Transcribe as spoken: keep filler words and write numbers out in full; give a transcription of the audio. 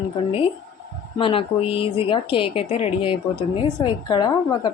అనుకోండి, మనకు ఈజీగా కేక్ అయితే రెడీ అయిపోతుంది. సో ఇక్కడ ఒక.